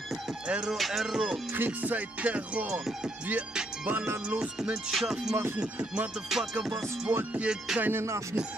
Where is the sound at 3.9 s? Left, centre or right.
Right.